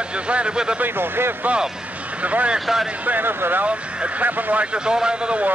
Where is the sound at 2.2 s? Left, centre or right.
Right.